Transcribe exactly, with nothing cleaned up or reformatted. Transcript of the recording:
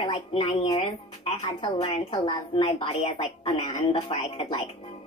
For like nine years, I had to learn to love my body as like a man before I could like.